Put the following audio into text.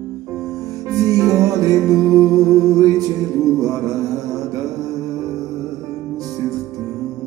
Viola em noite enluarada no sertão.